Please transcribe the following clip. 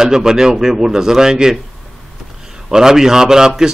में बने होंगे वो नजर आएंगे। और अब यहाँ पर आप किस